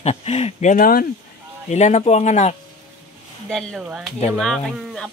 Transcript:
Ganon. Ilan na po ang anak? Dalawa. Yung Dalawa. aking.